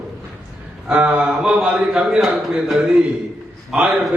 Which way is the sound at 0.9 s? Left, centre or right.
Centre.